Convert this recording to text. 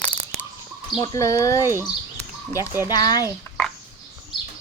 หมดเลย อย่าเสียดาย